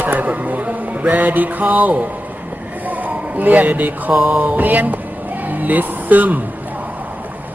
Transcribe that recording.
ใจกดมั่ว radical เรียน radical เรียน lism.